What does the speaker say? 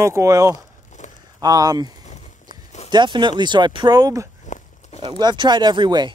Oil. Definitely, so I probe. I've tried every way.